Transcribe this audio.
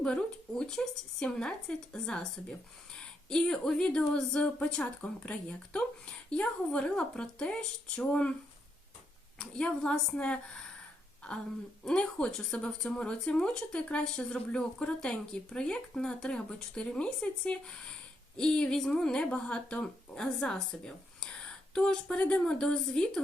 Беруть участь 17 засобів. І у відео з початком проєкту я говорила про те, що я, власне, не хочу себе в цьому році мучити, краще зроблю коротенький проєкт на 3 або 4 місяці і візьму небагато засобів. Тож перейдемо до звіту.